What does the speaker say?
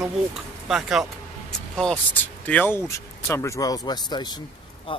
I'll walk back up past the old Tunbridge Wells West station up.